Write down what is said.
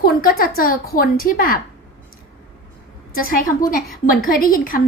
คุณก็จะเจอคนที่แบบ จะใช้คำพูดไง เหมือนเคยได้ยินคำ